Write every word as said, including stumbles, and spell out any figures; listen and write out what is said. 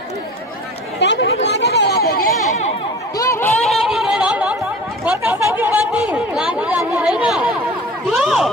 त्यहाँदेखि लागेको होला थियो के त्यो गहनाकी म्याडम सरकार सकिएपछि लानी जाने होइन त्यो।